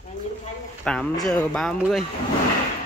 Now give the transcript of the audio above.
8 giờ 30.